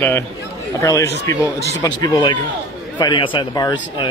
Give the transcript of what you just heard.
Apparently it's just people, it's just a bunch of people like fighting outside the bars.